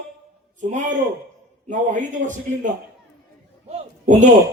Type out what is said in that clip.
ಸುಮಾರು ನಾವು 5 ವರ್ಷಗಳಿಂದ ಒಂದು.